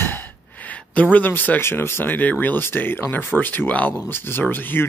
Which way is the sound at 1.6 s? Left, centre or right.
Left.